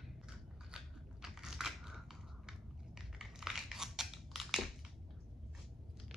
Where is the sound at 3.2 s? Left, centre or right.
Centre.